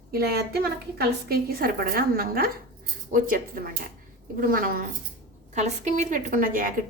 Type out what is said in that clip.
ఇలా వేస్తే మనకి కలసకి సరిపడగా అందంగా వచ్చేస్తుంది అన్నమాట. ఇప్పుడు మనం కలసకి మీద పెట్టుకున్న జాకెట్.